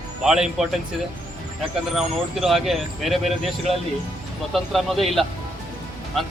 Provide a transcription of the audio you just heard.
ಭಾಳ ಇಂಪಾರ್ಟೆನ್ಸ್ ಇದೆ. ಯಾಕಂದರೆ ನಾವು ನೋಡ್ತಿರೋ ಹಾಗೆ ಬೇರೆ ಬೇರೆ ದೇಶಗಳಲ್ಲಿ ಸ್ವತಂತ್ರ ಅನ್ನೋದೇ ಇಲ್ಲ. ಅಂತ.